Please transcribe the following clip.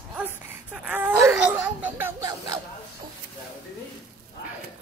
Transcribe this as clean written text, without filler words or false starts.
Oh, oh, oh, no, no, no, no.